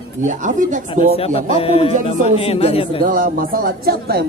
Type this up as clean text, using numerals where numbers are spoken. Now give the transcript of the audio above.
Ya, Avitex Gold yang mampu menjadi solusi dari segala masalah cat tembok.